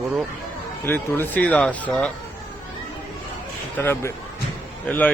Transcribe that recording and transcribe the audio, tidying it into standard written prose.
ಇಲ್ಲಿ ತುಳಸಿದಾಸ, ಈ ಥರ ಎಲ್ಲ.